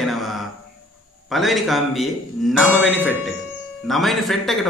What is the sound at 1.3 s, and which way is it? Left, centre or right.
Speech, centre.